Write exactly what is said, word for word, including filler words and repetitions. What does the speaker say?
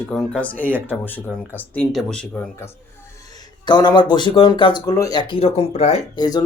বশীকরণ কাজ, এই একটা বশীকরণ কাজ, তিনটে বশীকরণ কাজ। কারণ আমার বশীকরণ কাজগুলো একই রকম প্রায়, এই জন্য।